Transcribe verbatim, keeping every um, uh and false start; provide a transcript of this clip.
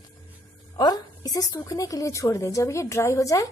और इसे सूखने के लिए छोड़ दें। जब ये ड्राई हो जाए।